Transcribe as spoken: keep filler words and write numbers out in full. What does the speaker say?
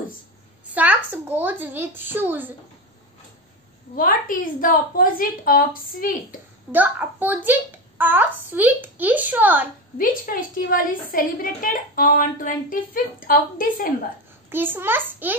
Socks goes with shoes. What is the opposite of sweet? The opposite of sweet is sour. Which festival is celebrated on twenty-fifth of December? Christmas is.